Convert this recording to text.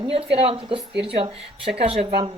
Nie otwierałam, tylko stwierdziłam, przekażę Wam.